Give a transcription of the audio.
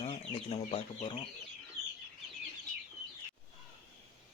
இன்றைக்கி நம்ம பார்க்க போகிறோம்.